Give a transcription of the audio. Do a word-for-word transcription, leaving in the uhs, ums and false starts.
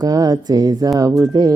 सुखाचे जाऊ दे.